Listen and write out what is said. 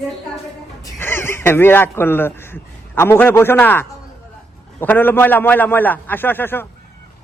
মেয়ে রাগ করলো। আম্মু ওখানে বসো না, ওখানে হলো ময়লা ময়লা ময়লা। আসো আসো আসো।